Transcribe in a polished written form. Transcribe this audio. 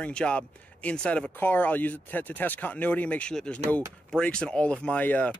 Job inside of a car. I'll use it to test continuity, make sure that there's no breaks in all of my